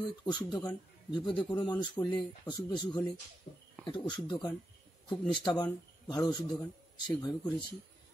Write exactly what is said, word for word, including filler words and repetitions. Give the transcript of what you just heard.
ওষুধ দোকান, বিপদে কোনো মানুষ পড়লে, অসুখ বিসুখ হলে একটা ওষুধ দোকান, খুব নিষ্ঠাবান ভালো ওষুধ দোকান, সেইভাবে করেছি।